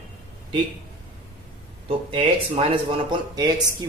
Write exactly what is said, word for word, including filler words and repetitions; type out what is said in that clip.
ठीक। तो x minus one upon x की।